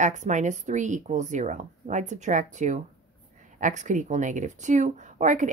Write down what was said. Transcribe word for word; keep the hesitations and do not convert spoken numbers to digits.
X minus three equals zero. I'd subtract two. X could equal negative two, or I could